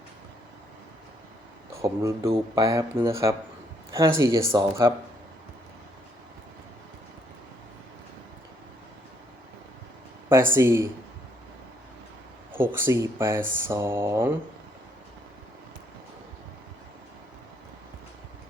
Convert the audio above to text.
ผมดูแป๊บนึงนะครับ5472ครับ84 6482